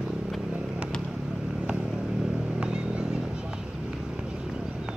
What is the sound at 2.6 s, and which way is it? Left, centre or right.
Vehicle, centre.